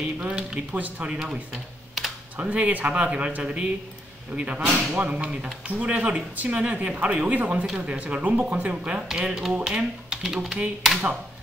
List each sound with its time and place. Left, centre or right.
0.2 s speech: centre
0.7 s speech: right
1.5 s typing: centre
2.5 s speech: right
7.6 s speech: centre
8.0 s speech: right
9.1 s speech: centre